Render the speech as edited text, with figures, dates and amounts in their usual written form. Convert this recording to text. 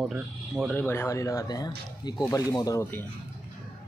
Motor ही बढ़िया वाली लगाते हैं, ये कॉपर की मोटर होती है।